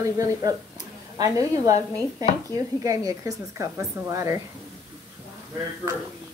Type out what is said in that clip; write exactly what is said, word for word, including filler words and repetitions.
Really, really, really. I knew you loved me. Thank you. He gave me a Christmas cup with some water. Merry Christmas.